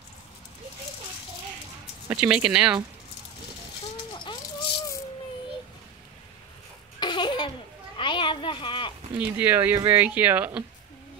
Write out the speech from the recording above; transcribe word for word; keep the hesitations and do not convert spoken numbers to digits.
What you making now? I have a hat. You do. You're very cute.